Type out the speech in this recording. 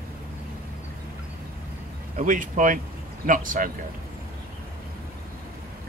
At which point, not so good.